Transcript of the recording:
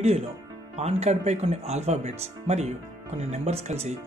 వీడియోలో పాన్ కార్డ్పై కొన్ని ఆల్ఫాబెట్స్ మరియు కొన్ని నెంబర్స్ కలిసి